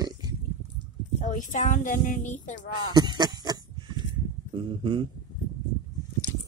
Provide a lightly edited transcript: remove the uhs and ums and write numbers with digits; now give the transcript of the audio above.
That we found underneath a rock. Mm-hmm.